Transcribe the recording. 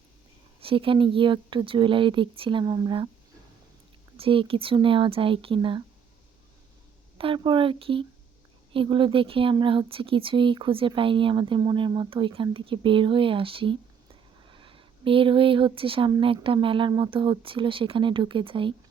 সেখানে গিয়ে একটু জুয়েলারি দেখছিলাম আমরা, যে কিছু নেওয়া যায় কি না। তারপর আর কি এগুলো দেখে আমরা হচ্ছে কিছুই খুঁজে পাইনি আমাদের মনের মতো। ওইখান থেকে বের হয়ে আসি। বের হয়ে হচ্ছে সামনে একটা মেলার মতো হচ্ছিল, সেখানে ঢুকে যাই।